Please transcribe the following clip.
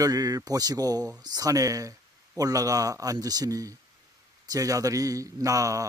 보시고 산에 올라가 앉으시니 제자들이